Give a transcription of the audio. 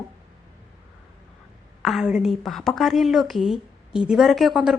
ఆవిడని పాపకార్యంలోకి ఇదివరకే కొందరు.